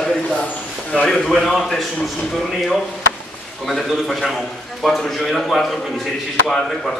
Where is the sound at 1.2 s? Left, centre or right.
Centre.